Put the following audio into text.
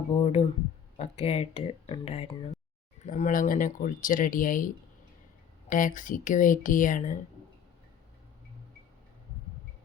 ബോർഡും ഒക്കെ ആയിട്ട് ഉണ്ടായിരുന്നു. നമ്മളങ്ങനെ കുളിച്ച് റെഡിയായി ടാക്സിക്ക് വെയിറ്റ് ചെയ്യാണ്.